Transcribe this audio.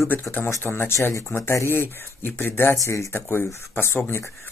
Любят, потому что он начальник мытарей и предатель, такой пособник.